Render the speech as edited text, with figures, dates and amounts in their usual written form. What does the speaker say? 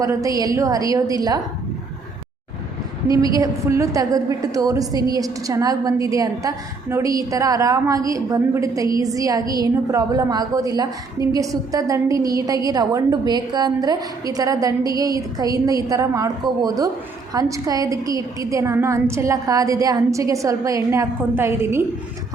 ಬರುತ್ತೆ, ಎಲ್ಲೂ ಹರಿಯೋದಿಲ್ಲ. ನಿಮಗೆ ಫುಲ್ಲು ತೆಗೆದ್ಬಿಟ್ಟು ತೋರಿಸ್ತೀನಿ ಎಷ್ಟು ಚೆನ್ನಾಗಿ ಬಂದಿದೆ ಅಂತ. ನೋಡಿ, ಈ ಥರ ಆರಾಮಾಗಿ ಬಂದುಬಿಡುತ್ತೆ ಈಸಿಯಾಗಿ, ಏನೂ ಪ್ರಾಬ್ಲಮ್ ಆಗೋದಿಲ್ಲ. ನಿಮಗೆ ಸುತ್ತ ದಂಡಿ ನೀಟಾಗಿ ರೌಂಡು ಬೇಕಂದರೆ ಈ ಥರ ದಂಡಿಗೆ ಇದು ಕೈಯಿಂದ ಈ ಥರ ಮಾಡ್ಕೋಬೋದು. ಹಂಚು ಕಾಯೋದಕ್ಕೆ ಇಟ್ಟಿದ್ದೆ ನಾನು, ಹಂಚೆಲ್ಲ ಕಾದಿದೆ. ಹಂಚಿಗೆ ಸ್ವಲ್ಪ ಎಣ್ಣೆ ಹಾಕ್ಕೊತಾ ಇದ್ದೀನಿ.